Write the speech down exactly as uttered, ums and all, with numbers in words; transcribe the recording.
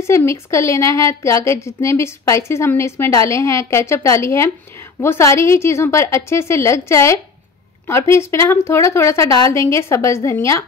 से मिक्स कर लेना है ताकि जितने भी स्पाइसेस हमने इसमें डाले हैं, केचप डाली है, वो सारी ही चीज़ों पर अच्छे से लग जाए। और फिर इसमें ना हम थोड़ा थोड़ा सा डाल देंगे सब्ज़ धनिया।